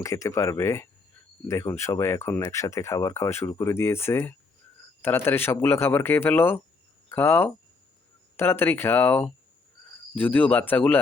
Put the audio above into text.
খেতে পারবে। দেখুন সবাই এখন একসাথে খাবার খাওয়া শুরু করে দিয়েছে। তাড়াতাড়ি সবগুলো খাবার খেয়ে ফেলো, খাও, তাড়াতাড়ি খাও। যদিও বাচ্চাগুলা।